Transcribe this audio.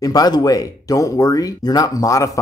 And by the way, don't worry, you're not modifying